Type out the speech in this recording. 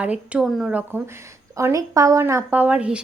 আরেকটু অন্যরকম। অনেক পাওয়া না পাওয়ার হিসেব।